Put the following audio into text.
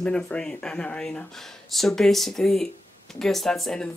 Been up for an hour, you know. So basically, I guess that's the end of the